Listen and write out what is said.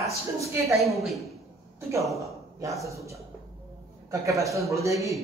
Capacitance के time हो गई तो क्या होगा? यहां से सोचा का कैपेसिटेंस बढ़ जाएगी।